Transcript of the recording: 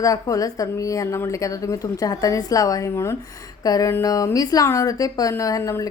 दाखवलंच. तर मी ह्यांना म्हटलं की आता तुम्ही तुमच्या हातानेच लावा हे म्हणून, कारण मीच लावणार होते, पण ह्यांना म्हटलं.